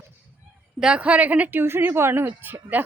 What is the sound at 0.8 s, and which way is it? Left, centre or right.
Speech, centre.